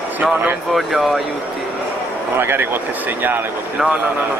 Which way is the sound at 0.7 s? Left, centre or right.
Centre.